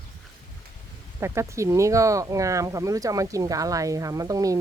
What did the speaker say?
แต่กระถินนี่ก็งามค่ะ ไม่รู้จะเอามากินกับอะไรค่ะ มันต้องมี